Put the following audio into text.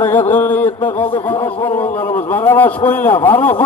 Harakat qilib yetmay qoldi Farruh polvonlarimiz. Marrani ochib qo'yinglar. Farruh.